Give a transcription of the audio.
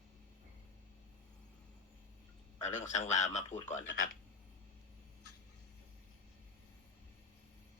เอาเรื่องสังวามาพูดก่อนนะครับ